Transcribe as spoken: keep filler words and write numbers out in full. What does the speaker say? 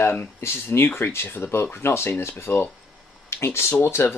Um, this is the new creature for the book. We've not seen this before. It's sort of